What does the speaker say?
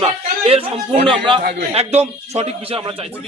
এর সম্পূর্ণ আমরা একদম সঠিক বিষয় আমরা চাইছি।